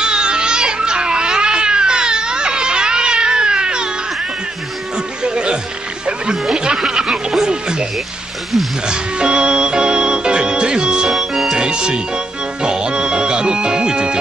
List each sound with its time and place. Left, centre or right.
0.0 s cat: right
4.9 s a sound: right
6.3 s music: centre
8.8 s music: right
11.1 s music: centre
11.5 s music: right